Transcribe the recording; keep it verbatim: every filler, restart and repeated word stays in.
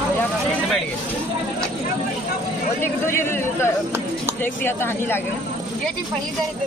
बैठ गए। फेंक दिया था, हानि लागे। ये पहली।